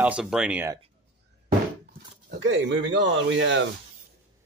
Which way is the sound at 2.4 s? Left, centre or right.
Right.